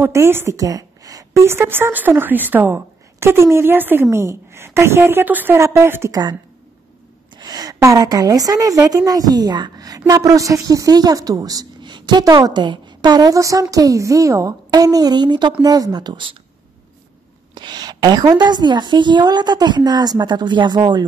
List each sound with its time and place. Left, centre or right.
0.1 s speech: right
0.6 s a sound: right
1.4 s a woman's voice: right
5.6 s speech: right
7.3 s a sound: right
7.8 s a woman's voice: right
11.8 s a sound: right
12.4 s a woman's voice: right
15.6 s a woman's voice: right
17.6 s a woman's voice: right